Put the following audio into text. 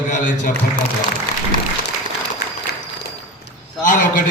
చప్పట్ల ద్వారా. సార్ ఒకటి.